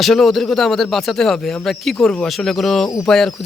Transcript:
আসলে ওদেরকে তো আমাদের বাঁচাতে হবে, আমরা কি করব আসলে কোনো উপায় আর খুঁজে।